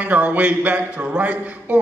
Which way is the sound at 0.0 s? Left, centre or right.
Right.